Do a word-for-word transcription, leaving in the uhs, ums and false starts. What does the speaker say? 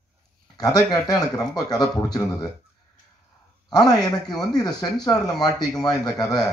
கதை கேட்டேன், எனக்கு ரொம்ப கதை பிடிச்சிருந்தது. ஆனால் எனக்கு வந்து இதை சென்சாரில் மாட்டிக்குமா இந்த கதை?